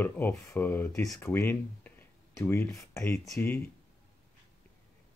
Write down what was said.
Of this queen 1280.